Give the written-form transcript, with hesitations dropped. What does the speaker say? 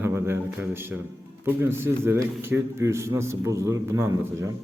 Merhaba değerli kardeşlerim. Bugün sizlere kilit büyüsü nasıl bozulur bunu anlatacağım.